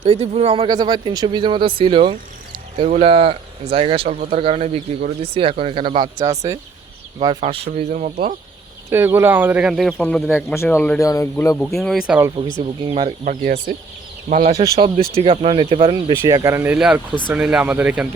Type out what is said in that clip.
তো ইতিপূর্বে আমার কাছে প্রায় 300 পিসের মতো ছিল, তো এগুলা জায়গা স্বল্পতার কারণে বিক্রি করে দিচ্ছি। এখন এখানে বাচ্চা আছে প্রায় 500 পিসের মতো। তো এগুলো আমাদের এখান থেকে 15 দিন এক মাসের অলরেডি অনেকগুলো বুকিং হয়েছে, আর অল্প কিছু বুকিং বাকি আছে। বাংলাদেশের সব ডিস্ট্রিক্টে আপনারা নিতে পারেন, বেশি আকারে নিলে, আর খুচরা নিলে আমাদের এখান থেকে।